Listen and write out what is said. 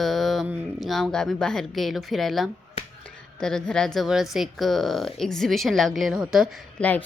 मग आम्ही बाहेर गेलो फिरायला. तर घराजवळच एक एक्झिबिशन लागलेलं होतं लाईफ.